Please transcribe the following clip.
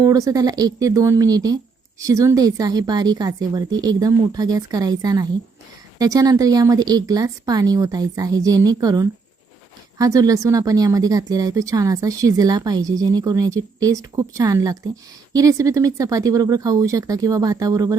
थोडंसं त्याला 1 ते 2 मिनिटे शिजून द्यायचं आहे बारीक आचेवरती, एकदम मोठा गॅस करायचा नाही. त्याच्यानंतर यामध्ये 1 ग्लास पाणी ओतायचं आहे, जेणेकरून हा जो लसूण आपण यामध्ये घातलेला आहे तो छान असा शिजला पाहिजे, जेणेकरून याची टेस्ट खूप छान लागते. ही रेसिपी तुम्ही चपातीबरोबर खाऊ शकता किंवा भाताबरोबर.